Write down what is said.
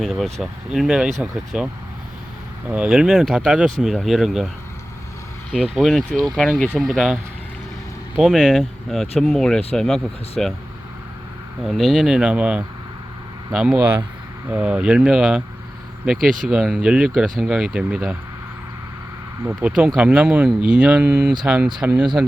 벌써 1m 이상 컸죠. 열매는 다 따졌습니다. 여러 걸. 이거 보이는 쭉 가는 게 전부 다 봄에 접목을 해서 이만큼 컸어요. 내년에는 아마 나무가 열매가 몇 개씩은 열릴 거라 생각이 됩니다. 뭐 보통 감나무는 2년산, 3년산.